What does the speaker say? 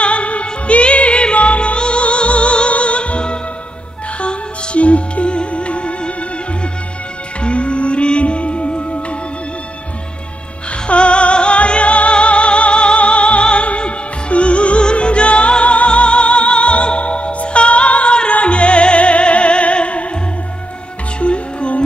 이 몸은 당신께 드리는 하얀 순정 사랑의.